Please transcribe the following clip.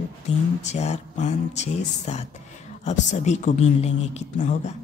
3 4 5 6 7। अब सभी को गिन लेंगे कितना होगा।